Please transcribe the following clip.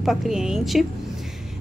Pra cliente.